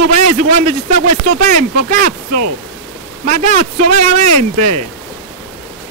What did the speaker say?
Paese quando ci sta questo tempo, cazzo! Ma cazzo, veramente!